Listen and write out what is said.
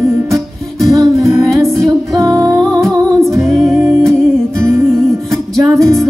Come and rest your bones with me. Driving slow.